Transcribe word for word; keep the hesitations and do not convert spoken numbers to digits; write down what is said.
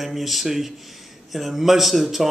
You see, you know, most of the time.